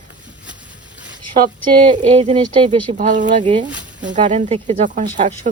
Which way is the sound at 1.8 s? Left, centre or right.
Right.